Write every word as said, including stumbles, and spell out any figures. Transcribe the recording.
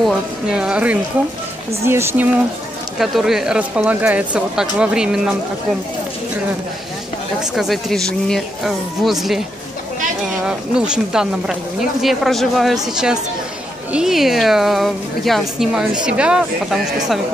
По рынку здешнему, который располагается вот так во временном таком, как сказать, режиме возле, ну, в общем, в данном районе, где я проживаю сейчас. И я снимаю себя, потому что, сами